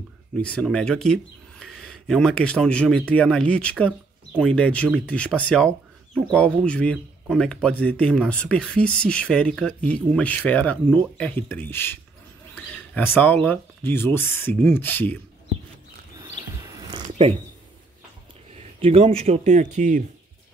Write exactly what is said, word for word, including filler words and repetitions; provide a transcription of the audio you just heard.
No ensino médio aqui. É uma questão de geometria analítica com ideia de geometria espacial, no qual vamos ver como é que pode determinar a superfície esférica e uma esfera no R três. Essa aula diz o seguinte. Bem, digamos que eu tenho aqui